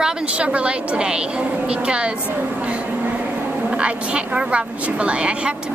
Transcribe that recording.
Robin Chevrolet today because I can't go to Robin Chevrolet. I have to